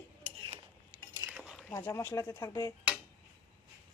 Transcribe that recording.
ভাজা মশলাতে থাকবে।